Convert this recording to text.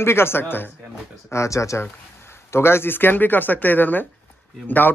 भी कर सकते हैं। स्कैन भी कर सकते हैं। अच्छा, तो गाइस स्कैन भी कर सकते हैं इधर में। डाउट।